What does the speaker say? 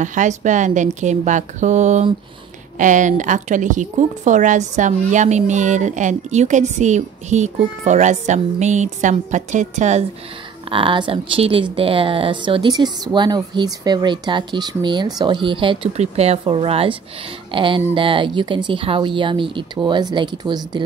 Husband then came back home, and actually he cooked for us some yummy meal, and you can see he cooked for us some meat, some potatoes, some chilies there. So this is one of his favorite Turkish meals, so he had to prepare for us, and you can see how yummy it was. Like, it was